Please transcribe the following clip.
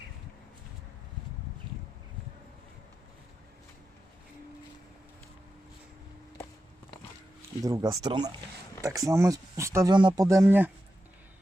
Druga strona tak samo jest ustawiona pode mnie.